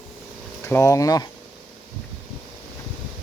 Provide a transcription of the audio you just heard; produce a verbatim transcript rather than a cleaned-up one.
คลองเนาะ